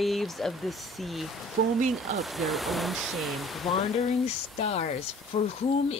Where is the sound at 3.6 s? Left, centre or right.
Left.